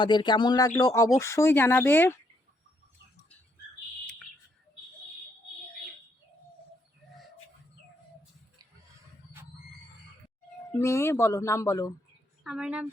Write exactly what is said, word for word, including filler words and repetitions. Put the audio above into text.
তোমাদের কেমন লাগলো অবশ্যই জানাবে। মেয়ে বলো, নাম বলো। আমার নাম।